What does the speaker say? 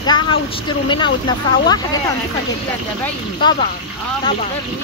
تشجعها وتشتروا منها وتنفعوها، حاجاتها نظيفة جدا. زبايني. طبعا. طبعا. من غير.